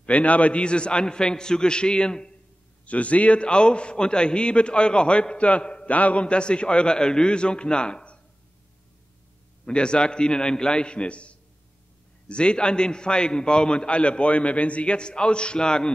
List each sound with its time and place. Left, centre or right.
0.0 s a man's voice: left
2.8 s a man's voice: left
9.7 s a man's voice: left